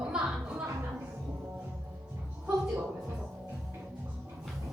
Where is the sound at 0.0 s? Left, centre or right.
Centre.